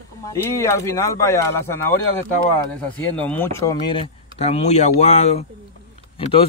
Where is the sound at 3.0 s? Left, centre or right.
Centre.